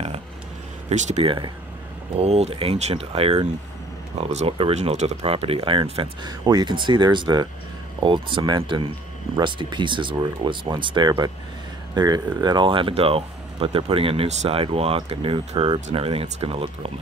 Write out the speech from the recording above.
There used to be a old ancient iron, well, it was original to the property, iron fence. Oh, you can see there's the old cement and rusty pieces where it was once there, but there, that all had to go. But they're putting a new sidewalk and new curbs and everything. It's going to look real nice.